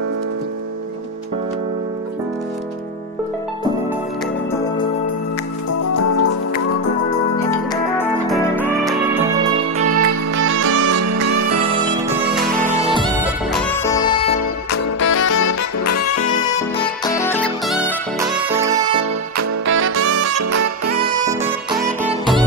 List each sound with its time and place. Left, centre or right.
5.9 s music: left
7.7 s music: centre
9.8 s music: right
10.5 s music: right
11.6 s music: centre
13.2 s music: centre
14.7 s music: left
15.4 s saxophone: left
17.2 s music: centre
17.7 s music: centre
19.3 s music: right
19.8 s music: right
21.0 s saxophone: centre
22.0 s music: centre